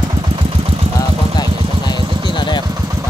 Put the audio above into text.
Quang cảnh ở trong này rất chi là đẹp.